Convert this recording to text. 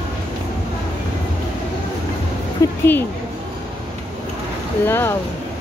Puti. Love.